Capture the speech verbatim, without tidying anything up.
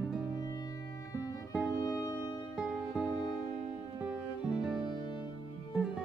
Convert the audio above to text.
(no speech)